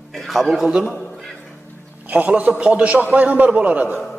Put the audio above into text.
Qabul qildimi? Xohlasa podshoh payg'ambar bo'lar edi.